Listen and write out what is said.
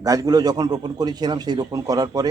গাছগুলো যখন রোপণ করেছিলাম, সেই রোপণ করার পরে।